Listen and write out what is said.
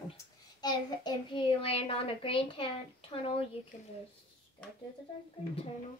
If you land on a green tunnel, you can just go through the green tunnel.